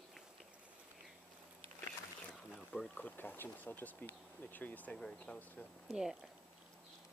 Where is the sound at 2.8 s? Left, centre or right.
Centre.